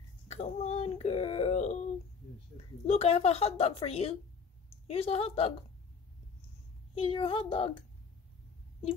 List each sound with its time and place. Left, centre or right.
0.3 s wail: left
2.5 s speech: left
7.0 s speech: left